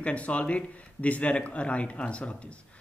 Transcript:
You can solve it. This is the right answer of this.